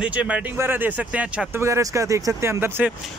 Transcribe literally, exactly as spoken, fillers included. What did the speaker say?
नीचे मैटिंग वगैरह देख सकते हैं, छत वगैरह इसका देख सकते हैं अंदर से।